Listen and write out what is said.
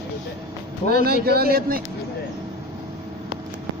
नाही नाही, खेळायला येत नाही.